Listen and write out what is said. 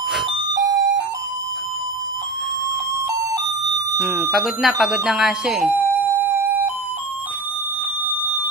Pagod na nga siya eh.